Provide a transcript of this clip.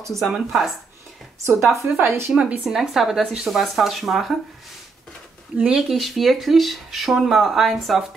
Zusammenpasst. So, dafür, weil ich immer ein bisschen Angst habe, dass ich sowas falsch mache, lege ich wirklich schon mal eins auf.